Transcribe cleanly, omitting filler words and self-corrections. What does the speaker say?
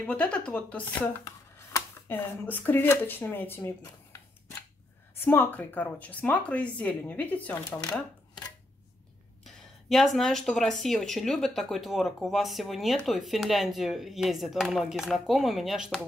И вот этот вот с креветочными этими, с макрой, короче, с макрой и с зеленью. Видите, он там, да? Я знаю, что в России очень любят такой творог, у вас его нету, и в Финляндию ездят многие знакомые у меня, чтобы